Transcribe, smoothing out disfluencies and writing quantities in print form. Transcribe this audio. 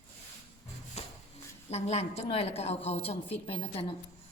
ล้างๆจักหน่อยแล้วก็เอาเขาช่องฟิตไปเนาะจ้ะเนาะ